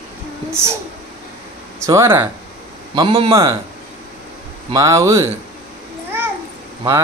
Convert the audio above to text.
சோறா? மம்மம்மா மாவு.